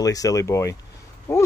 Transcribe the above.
Silly boy. Oh,